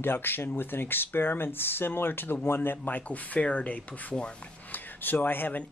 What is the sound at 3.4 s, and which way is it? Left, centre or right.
Speech, left.